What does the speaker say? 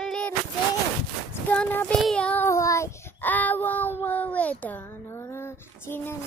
Little thing, it's gonna be alright. I won't worry.